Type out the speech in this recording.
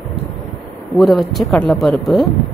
ஊற வச்ச கடலைப்பருப்பு.